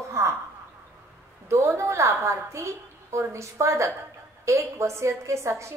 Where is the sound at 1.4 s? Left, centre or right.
Right.